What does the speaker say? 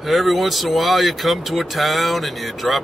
Every once in a while you come to a town and you drop